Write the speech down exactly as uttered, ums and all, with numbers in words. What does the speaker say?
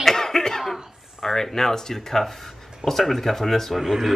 All right, now let's do the cuff. We'll start with the cuff on this one. We'll do